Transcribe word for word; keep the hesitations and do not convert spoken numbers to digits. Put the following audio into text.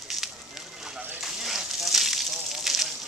Ya que le lavé bien los platos y todo, vamos a ver.